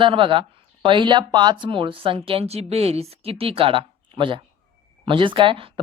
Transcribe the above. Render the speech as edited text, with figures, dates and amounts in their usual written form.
बघा, पहिल्या पाच मूळ संख्यांची बेरीज किती काढा. म्हणजेच काय? तर